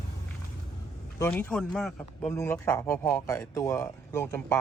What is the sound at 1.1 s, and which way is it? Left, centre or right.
Speech, centre.